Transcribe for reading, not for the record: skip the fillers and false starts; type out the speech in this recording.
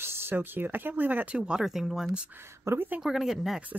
So cute. I can't believe I got two water themed ones. What do we think we're gonna get next?